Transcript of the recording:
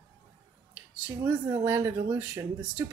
She lives in the land of delusion. The stupid.